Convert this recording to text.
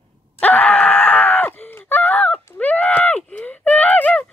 Ah! Ah!